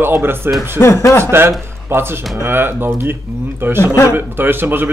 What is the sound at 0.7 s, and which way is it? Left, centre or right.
Speech, left.